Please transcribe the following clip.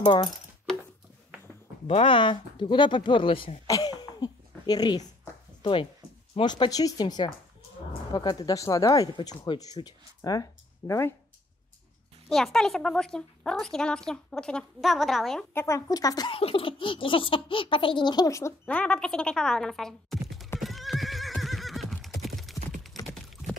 Ба. Ба, ты куда поперлась? Ирис, стой. Может, почистимся, пока ты дошла? Давай я почухаю чуть-чуть. А? Давай. И остались от бабушки рожки до ножки. Вот сегодня да, ободрала ее. Такая кучка осталась, лежащая посередине конюшни. Ну, а бабка сегодня кайфовала на массаже.